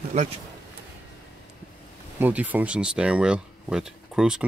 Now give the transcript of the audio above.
Multifunction steering wheel with cruise control.